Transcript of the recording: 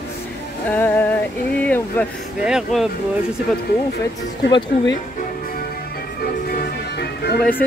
Et on va faire, je sais pas trop en fait, ce qu'on va trouver. On va essayer.